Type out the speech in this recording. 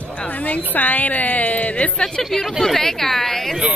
I'm excited. It's such a beautiful day, guys.